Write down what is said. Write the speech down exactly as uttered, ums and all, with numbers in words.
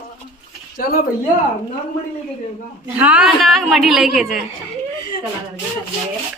चलो भैया नागमणि लेके जाएगा। हाँ नागमणि लेके जाए।